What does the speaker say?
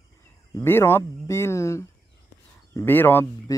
বিরব্বিল, বিরব্বিল।